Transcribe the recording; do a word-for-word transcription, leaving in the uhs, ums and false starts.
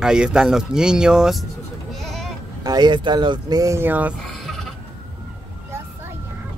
Ahí están los niños. Ahí están los niños.